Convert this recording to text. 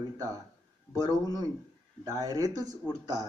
कविता बरोवनूय डायरेंतच उरतात.